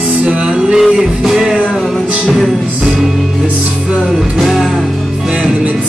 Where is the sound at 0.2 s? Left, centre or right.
Right.